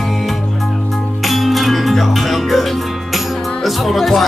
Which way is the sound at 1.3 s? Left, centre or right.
Centre.